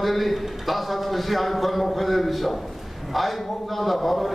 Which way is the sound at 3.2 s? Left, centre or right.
Centre.